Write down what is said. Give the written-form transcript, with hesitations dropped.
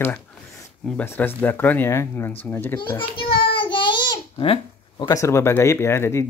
Lah. Ini Basras Dakron ya, langsung aja kita. Ini kasur Baba Gaib. Hah? Oh, kasur Baba Gaib ya. Jadi